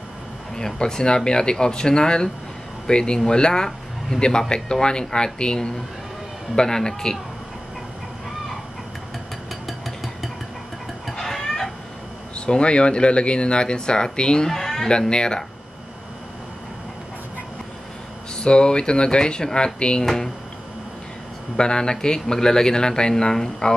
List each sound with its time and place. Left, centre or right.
0.6 s speech: centre
9.7 s a sound: centre
11.1 s chicken: centre
12.4 s speech: left
14.5 s a sound: centre
14.9 s speech: left
18.3 s speech: left
21.5 s speech: left